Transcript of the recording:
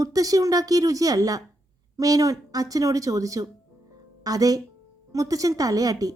മുത്തശ്ശി ഉണ്ടാക്കിയ രുചിയല്ല? മേനോൻ അച്ഛനോട് ചോദിച്ചു. അതെ, മുത്തച്ഛൻ തലയാട്ടി.